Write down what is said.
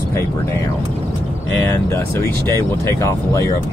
Paper down. And so each day we'll take off a layer of